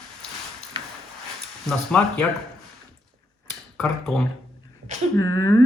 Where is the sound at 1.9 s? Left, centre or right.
Centre.